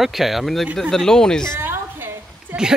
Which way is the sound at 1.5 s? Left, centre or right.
Right.